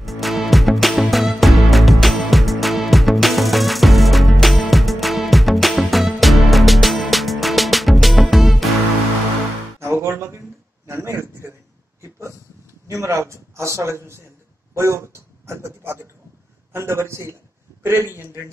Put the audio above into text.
நவகோள் மகிழ்ந்து நன்மைகள் தருவேன். இப்போ நியூமராலஜி ஆஸ்ட்ராலஜியும் சேர்ந்து பயோரிதம் அதை பற்றி பார்த்துட்டு இருக்கோம். அந்த வரிசையில் பிறவி எண் 2.